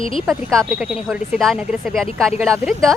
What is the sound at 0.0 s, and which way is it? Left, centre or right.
Speech, left.